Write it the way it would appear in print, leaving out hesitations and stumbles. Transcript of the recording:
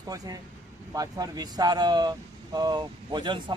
છે. પાછળ વિશાળ ભોજન.